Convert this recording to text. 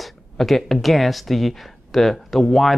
okay, against the wide.